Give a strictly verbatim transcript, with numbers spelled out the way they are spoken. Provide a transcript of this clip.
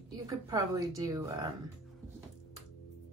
You could probably do um,